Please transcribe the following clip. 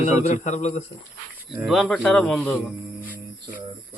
বিরাট খারাপ লাগতেছে। দোকানপাট সারা বন্ধ। 3, 4।